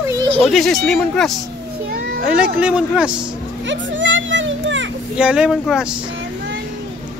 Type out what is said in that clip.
Oh, this is lemongrass. I like lemongrass. It's lemongrass. Yeah, lemongrass. Lemon.